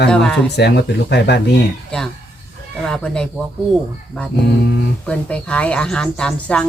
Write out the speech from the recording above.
บ้านหนองชุมแสงมาเป็นลูกไผ่บ้านนี้ จ้ะแต่ว่าเพิ่นได้ผัวคู่บาดนี้เพิ่นไปขายอาหารตามสั่ง